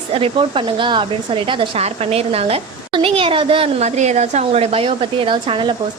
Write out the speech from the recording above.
Report பண்ணுங்க அப்படின்னு சொல்லிட்டு அதை ஷேர் பண்ணியிருந்தாங்க. நீங்கள் யாராவது அந்த மாதிரி ஏதாச்சும் அவங்களுடைய பயோ பற்றி ஏதாவது சேனலில் போஸ்ட்